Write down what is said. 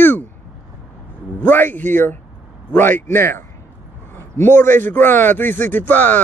You right here, right now. Motivation Grind 365.